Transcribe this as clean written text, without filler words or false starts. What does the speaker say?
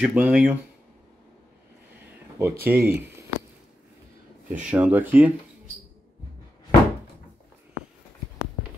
De banho. Ok. Fechando aqui.